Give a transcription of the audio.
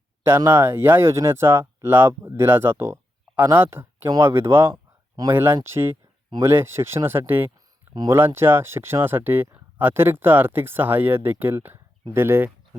त्यांना या योजनेचा लाभ दिला जातो. अनाथ किंवा विधवा महिलांची मुले शिक्षणासाठी, मुलांच्या शिक्षणासाठी अतिरिक्त आर्थिक सहाय्य देखील दिले.